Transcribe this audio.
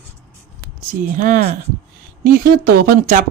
45 นี่คือตัวเพิ่นจับ